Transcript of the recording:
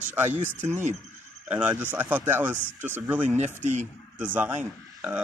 I used to need. And I thought that was just a really nifty design.